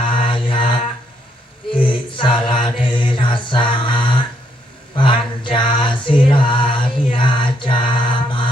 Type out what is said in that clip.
ยะ ติสรณเนนะ สหะ ปัญจะ สีลานิ ยาจามะ